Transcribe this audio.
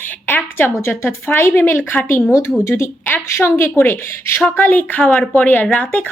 1 চামচ অর্থাৎ 5 ml খাঁটি মধু যদি একসঙ্গে করে সকালে খাওয়ার পরে আর রাতে।